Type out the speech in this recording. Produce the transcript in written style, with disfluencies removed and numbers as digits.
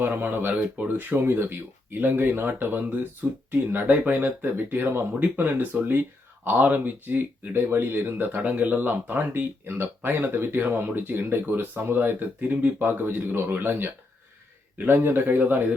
வாரமான வரவேற்போடு show me the view. இலங்கை நாட்டை வந்து சுற்றி நடைப்பயணத்தை வெற்றிகரமாக முடிப்பேன் என்று சொல்லி ஆரம்பிச்சு இடைவெளியில் இருந்த தடங்கள் எல்லாம் தாண்டி இந்த பயணத்தை வெற்றிகரமாக முடிச்சு இன்றைக்கு ஒரு சமுதாயத்தை திரும்பி பார்க்க வச்சிருக்கிற ஒரு இளைஞன் கையில தான்.